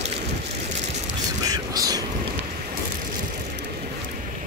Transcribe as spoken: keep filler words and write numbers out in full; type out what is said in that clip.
Осушилось.